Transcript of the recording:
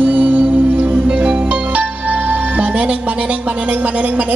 Baneneng, baneneng, baneneng, baneneng, baneneng.